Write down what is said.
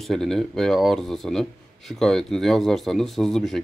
Görselini veya arızasını, şikayetinizi yazarsanız hızlı bir şekilde.